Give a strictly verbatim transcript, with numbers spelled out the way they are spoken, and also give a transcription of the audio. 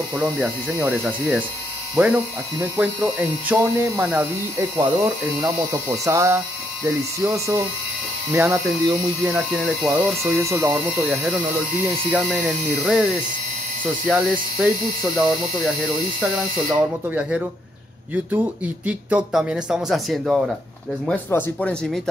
Colombia, sí señores, así es. Bueno, aquí me encuentro en Chone, Manabí, Ecuador, en una motoposada, delicioso. Me han atendido muy bien aquí en el Ecuador. Soy el Soldador Motoviajero, no lo olviden, síganme en mis redes sociales, Facebook, Soldador Motoviajero, Instagram, Soldador Motoviajero, YouTube y TikTok también estamos haciendo ahora. Les muestro así por encimita.